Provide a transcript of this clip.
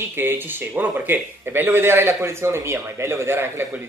che ci seguono, perché è bello vedere la collezione mia, ma è bello vedere anche la collezione.